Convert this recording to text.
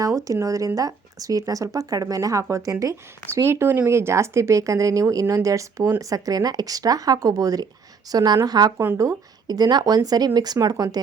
ನಾವು ತಿನ್ನೋದ್ರಿಂದ ಸ್ವೀಟ್ನ ಸ್ವಲ್ಪ ಕಡಿಮೆನೇ ಹಾಕೊಳ್ತೀನಿ ರೀ. ಸ್ವೀಟು ನಿಮಗೆ ಜಾಸ್ತಿ ಬೇಕಂದರೆ ನೀವು ಇನ್ನೊಂದೆರಡು ಸ್ಪೂನ್ ಸಕ್ಕರೆನ ಎಕ್ಸ್ಟ್ರಾ ಹಾಕೋಬೋದು ರೀ. ಸೊ ನಾನು ಹಾಕ್ಕೊಂಡು ಇದನ್ನು ಒಂದು ಸರಿ ಮಿಕ್ಸ್ ಮಾಡ್ಕೊತೀನಿ.